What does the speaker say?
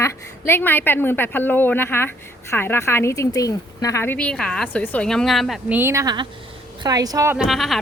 เลขไมล์88,000 โลนะคะ ขายราคานี้จริง ๆนะคะ พี่ๆค่ะ สวยๆ งามๆ แบบนี้นะคะ ใครชอบนะคะหา